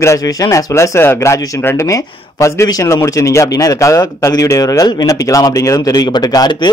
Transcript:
Graduation as well as graduation ரெண்டுமே first டிவிஷனில் முடிச்சிருந்தீங்க அப்படின்னா இதற்காக தகுதியுடையவர்கள் விண்ணப்பிக்கலாம் அப்படிங்கிறதும் தெரிவிக்கப்பட்டிருக்கு. அடுத்து.